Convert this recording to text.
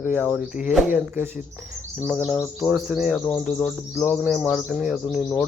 ಯಾವ ರೀತಿ ಹೇಗೆ ಅಂತ ಕೇಸಿ ನಿಮಗೆ ನಾನು ತೋರಿಸ್ತೀನಿ. ಅದು ಒಂದು ದೊಡ್ಡ ಬ್ಲಾಗ್ನೇ ಮಾಡ್ತೀನಿ, ಅದು ನೀವು ನೋಡಿ.